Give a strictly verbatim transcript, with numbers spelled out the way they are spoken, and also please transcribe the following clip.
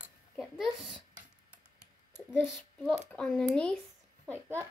Get this, put this block underneath like that.